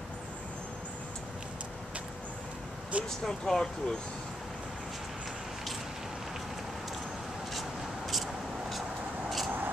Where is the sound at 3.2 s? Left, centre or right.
Centre.